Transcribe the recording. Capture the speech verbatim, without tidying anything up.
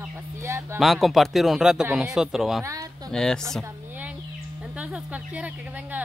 A pasear, van, van a compartir un rato con nosotros, va. Rato, eso. También. Entonces cualquiera que venga.